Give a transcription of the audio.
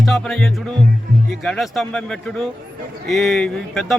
స్థాపన చేసుడు, ఈ గరుడ స్తంభం పెట్టుడు, ఈ పెద్ద.